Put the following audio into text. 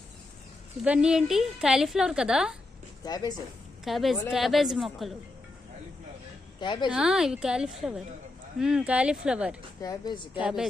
ఇవన్నీ ఏంటి? కాలీఫ్లవర్ కదా? క్యాబేజ్. క్యాబేజ్ మొక్కలు. క్యాబేజ్. ఇవి cauliflower. Cauliflower. Cabbage. Cabbage.